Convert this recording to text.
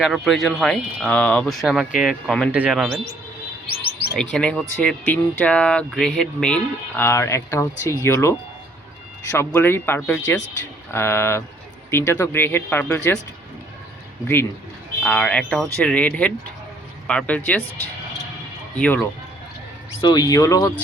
কারো প্রয়োজন হয় অবশ্যই আমাকে কমেন্টে জানাবেন। এখানে হচ্ছে তিনটা grey head mail আর একটা হচ্ছে ইয়েলো, সবগুলোরই পার্পেল চেস্ট। তিনটা তো grey head purple chest green, আর একটা হচ্ছে red head purple chest yellow. So yellow হচ্ছে।